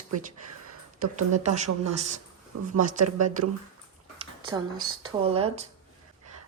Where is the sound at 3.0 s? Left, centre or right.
Right.